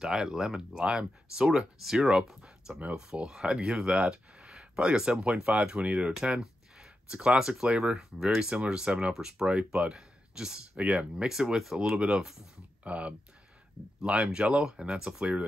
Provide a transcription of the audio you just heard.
Diet Lemon Lime Soda Syrup. It's a mouthful. I'd give that probably a 7.5 to an 8 out of 10. It's a classic flavor, very similar to 7-Up or Sprite, but just, again, mix it with a little bit of lime jello, and that's a flavor.